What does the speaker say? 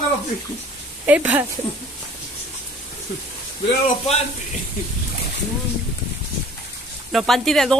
Epa. Mira los panties. Los panties de dos.